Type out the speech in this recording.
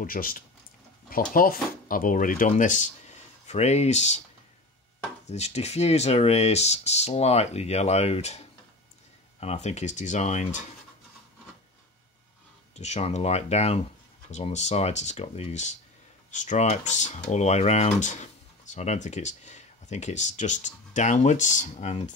Will just pop off. I've already done this for ease. This diffuser is slightly yellowed and I think it's designed to shine the light down, because on the sides it's got these stripes all the way around. So I don't think it's, I think it's just downwards, and